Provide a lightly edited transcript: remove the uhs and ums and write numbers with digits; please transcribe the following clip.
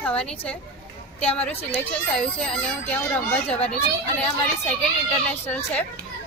થવાની છે, ત્યાં મારું સિલેક્શન થયું છે અને હું ત્યાં રમવા જવાની છું અને આ મારી સેકન્ડ ઇન્ટરનેશનલ છે.